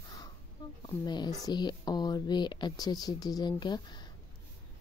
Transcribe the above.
मैं ऐसे ही और भी अच्छे अच्छे डिज़ाइन का।